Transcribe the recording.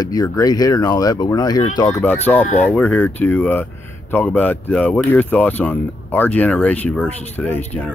You're a great hitter and all that, but we're not here to talk about softball. We're here to talk about what are your thoughts on our generation versus today's generation.